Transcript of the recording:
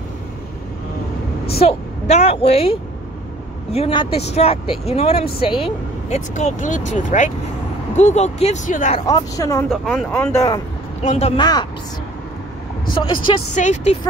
So that way, you're not distracted. You know what I'm saying? It's called Bluetooth, right? Google gives you that option on the maps. So it's just safety first.